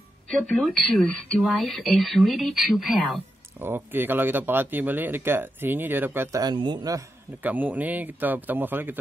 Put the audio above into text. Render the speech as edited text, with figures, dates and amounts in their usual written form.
The Bluetooth device is ready to pair. Okey, kalau kita perhati balik dekat sini dia ada perkataan mode lah. Dekat mode ni kita pertama kali kita